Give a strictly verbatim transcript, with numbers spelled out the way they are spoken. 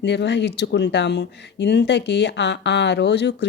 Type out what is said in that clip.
నిర్వహించుకుంటాము. ఇంతకీ ఆ ఆ రోజు.